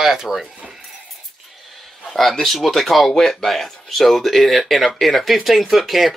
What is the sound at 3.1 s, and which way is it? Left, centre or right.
Speech, centre.